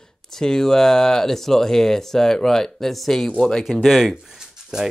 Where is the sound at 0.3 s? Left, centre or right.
Centre.